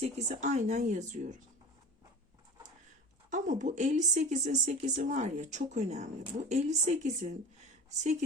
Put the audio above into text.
8'i aynen yazıyorum. Ama bu 58'in 8'i var ya, çok önemli. Bu 58'in 8'i.